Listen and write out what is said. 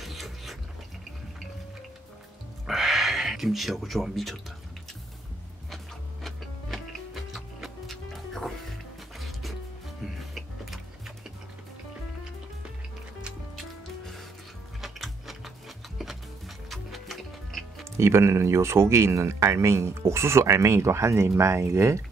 김치하고 조합 미쳤다. 이번에는 요 속에 있는 알맹이, 옥수수 알맹이도 한 입만 이게.